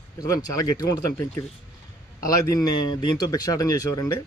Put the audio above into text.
ఇరదండి, చాలా గట్టిగా ఉంటుందండి పెంకిది. అలా దీంతో భిక్షాటన చేసేవారండి.